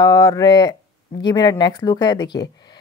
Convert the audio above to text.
और ये मेरा नेक्स्ट लुक है, देखिए।